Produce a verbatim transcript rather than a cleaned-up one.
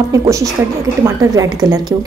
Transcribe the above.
आपने कोशिश करनी है कि टमाटर रेड कलर के हो।